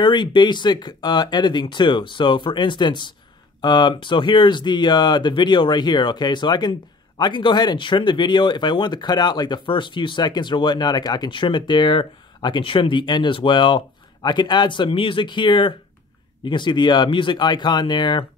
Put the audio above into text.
Very basic editing too. So for instance, so here's the video right here. Okay, so I can go ahead and trim the video. If I wanted to cut out like the first few seconds or whatnot, I can trim it there. I can trim the end as well. I can add some music here. You can see the music icon there.